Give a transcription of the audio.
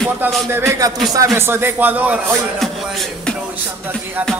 Importa donde venga, tú sabes, soy de Ecuador. Oye. Bueno, improvisando aquí.